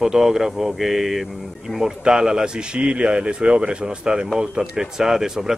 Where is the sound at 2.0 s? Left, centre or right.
Centre.